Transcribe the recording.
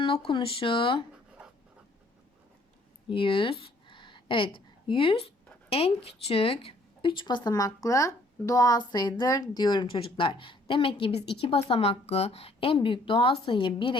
Okunuşu 100. Evet, 100 en küçük 3 basamaklı doğal sayıdır diyorum çocuklar. Demek ki biz 2 basamaklı en büyük doğal sayıyı 1